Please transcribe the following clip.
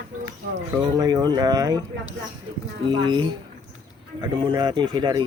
So ngayon ay ano muna natin sila rito.